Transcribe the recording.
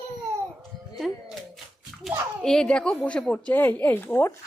হ্যাঁ? এ দেখো বসে পড়ছে, এই এই ওঠ।